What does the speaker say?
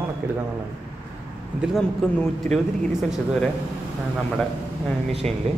ഉണക്കിയെടുക്കുക എന്നുള്ളതാണ്. ഇതിൽ നമുക്ക് 120 ഡിഗ്രി സെൽഷ്യസ് വരെ നമ്മുടെ മെഷീനിൽ.